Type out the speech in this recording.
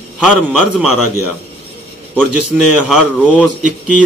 हर मर्ज मारा गया। और जिसने हर रोज 21।